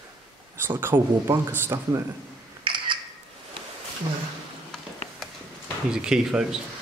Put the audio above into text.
It's like Cold War bunker stuff, isn't it? Yeah. Here's a key, folks.